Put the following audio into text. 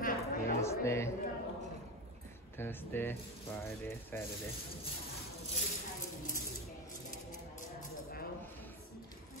Wednesday, Thursday, Friday, Saturday.